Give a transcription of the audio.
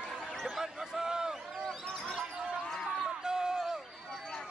Depan kosong. Betul.